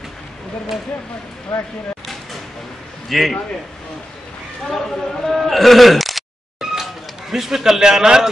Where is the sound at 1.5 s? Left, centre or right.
Left.